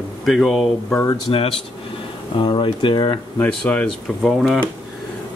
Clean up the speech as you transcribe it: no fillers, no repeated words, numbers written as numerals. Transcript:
Big old bird's nest right there. Nice size Pavona.